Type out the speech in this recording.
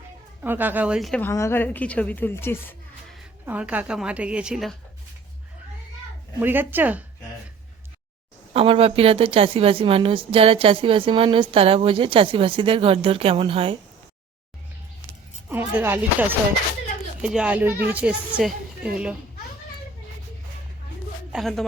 আমার কাকা বলছে ভাঙা ঘরের কি ছবি তুলছিস? আমার কাকা মাঠে গিয়েছিল। মুড়ি খাচ্ছ? আমার বাপিরা তো চাষিবাসী মানুষ, যারা চাষিবাসী মানুষ তারা বোঝে চাষিবাসীদের ঘরদোর কেমন হয়। আমাদের আলু চাষ হয়, এই যে আলুর বীজ এসছে এগুলো এখন তো।